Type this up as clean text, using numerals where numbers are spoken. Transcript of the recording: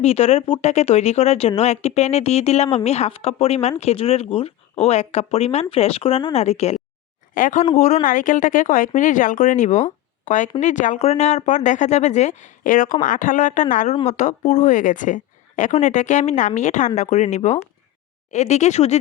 ভিতরের পুরটাকে তৈরি করার জন্য একটি প্যানে দিয়ে দিলাম আমি হাফ কাপ পরিমাণ খেজুরের গুড় ও 1 কাপ পরিমাণ ফ্রেশ কুড়ানো নারিকেল। এখন গুড় ও নারিকেলটাকে কয়েক মিনিট জাল করে নিব। কয়েক মিনিট জাল করে নেওয়ার পর দেখা যাবে যে এরকম আঠালো একটা নাড়ুর মতো পুর হয়ে গেছে। এখন এটাকে আমি নামিয়ে ঠান্ডা করে নিব। এদিকে সুজি।